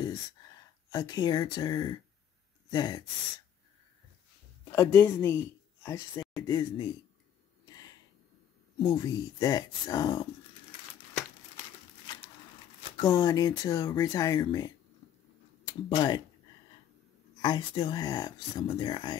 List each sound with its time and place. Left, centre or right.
0.8 s speech: centre
4.7 s speech: centre
7.6 s a sound: centre
8.7 s speech: centre
12.9 s speech: centre
15.9 s speech: centre
17.4 s speech: centre